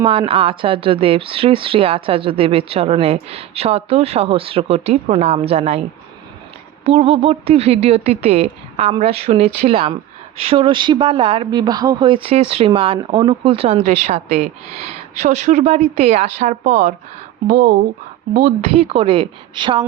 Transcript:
মান আচার্যদেব শ্রী শ্রী আচার্যদেবের চরণে শত সহস্র কোটি প্রণাম জানাই। পূর্ববর্তী ভিডিওটিতে আমরা শুনেছিলাম ষোড়শীবালার বিবাহ হয়েছে শ্রীমান অনুকূলচন্দ্রের সাথে। শ্বশুরবাড়িতে আসার পর বউ বুদ্ধি করে।